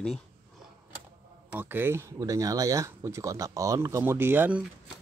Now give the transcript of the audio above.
Ini. Oke, udah nyala ya, kunci kontak on. Kemudian